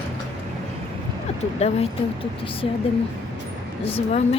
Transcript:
А тут давайте отут і сядемо з вами.